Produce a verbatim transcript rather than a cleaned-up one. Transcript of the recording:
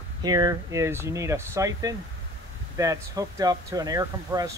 Here is you need a siphon that's hooked up to an air compressor.